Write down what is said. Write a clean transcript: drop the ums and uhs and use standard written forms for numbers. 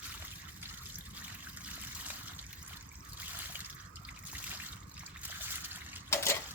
(no speech)